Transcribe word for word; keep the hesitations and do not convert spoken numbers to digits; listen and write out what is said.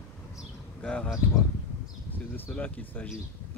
Gare à toi. C'est de cela qu'il s'agit.